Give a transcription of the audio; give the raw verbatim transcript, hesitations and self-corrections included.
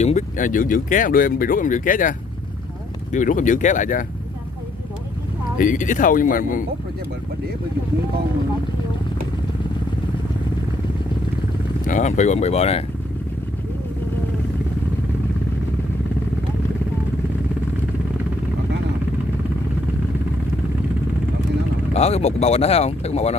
Cũng biết giữ giữ ké, đưa em bị rút em giữ ké cho. Đưa bị rút em giữ ké lại cho. Thì ít, ít thôi nhưng mà đó, phi bị bờ nè. Đó, cái một bầu anh đó thấy không? Thấy cái bầu anh.